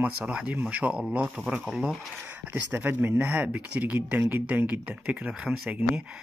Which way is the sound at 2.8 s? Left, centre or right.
Right.